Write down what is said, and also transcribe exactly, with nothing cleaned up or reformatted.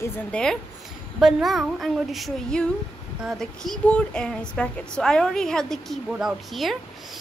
Isn't there. But now I'm going to show you uh, the keyboard and its package. So I already have the keyboard out here.